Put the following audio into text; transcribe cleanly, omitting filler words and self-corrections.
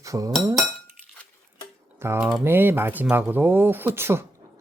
다음에 마지막으로 후추.